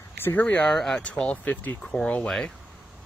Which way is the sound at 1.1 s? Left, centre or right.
Left.